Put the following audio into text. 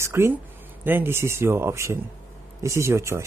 Screen, then this is your option. This is your choice.